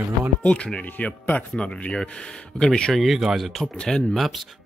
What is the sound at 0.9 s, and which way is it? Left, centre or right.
Speech, left.